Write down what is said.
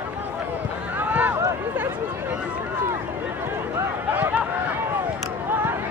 What is that supposed to mean?